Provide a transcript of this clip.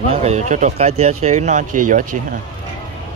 Nhớ cái chỗ cái thì sẽ nó chỉ có chỉ ha.